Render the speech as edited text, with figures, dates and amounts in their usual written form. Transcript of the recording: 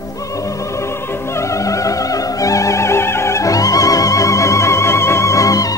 (no speech)